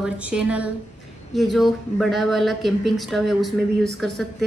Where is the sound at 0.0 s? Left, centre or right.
Centre.